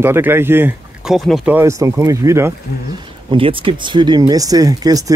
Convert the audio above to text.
Da der gleiche Koch noch da ist, dann komme ich wieder. Und jetzt gibt es für die Messegäste